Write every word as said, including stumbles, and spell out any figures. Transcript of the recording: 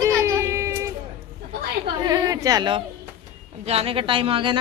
चलो अब जाने का टाइम आ गया ना।